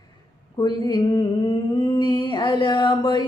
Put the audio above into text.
ഖുൽ ഇന്നി അലാ.